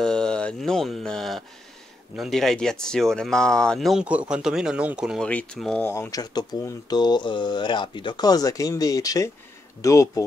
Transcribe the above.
non direi di azione, ma quantomeno non con un ritmo a un certo punto rapido, cosa che invece dopo